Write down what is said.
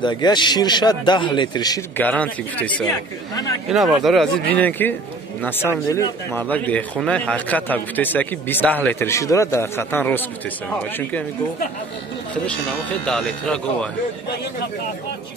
Дага ширша 10 литр шир гарантия гуфтеса. Ина, бародари азиз, бинен, ки на самом деле мардак деҳқона ҳақиқата гуфтеса, ки 10 литр шир дорад, дар ҳақиқатан рост гуфтеса. Чунки ҳами гов худаш намохе 10 литра гова.